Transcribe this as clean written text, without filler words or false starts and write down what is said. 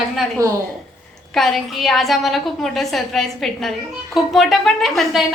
लागणार आहे. हो. कारण की आज आम्हाला खूप मोठं सरप्राईज भेटणार आहे. खूप मोठं पण नाही म्हणता येणार.